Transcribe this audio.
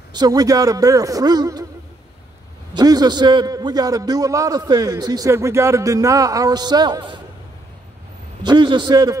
So we got to bear fruit. Jesus said we got to do a lot of things. He said we got to deny ourselves. Jesus said if